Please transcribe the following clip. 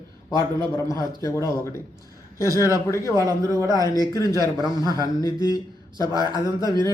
వాటిలో బ్రహ్మహత్య కూడా ఒకటి. చేసేటప్పటికి వాళ్ళందరూ కూడా ఆయన ఎక్కిరించారు, బ్రహ్మ హన్నితి అదంతా వినే.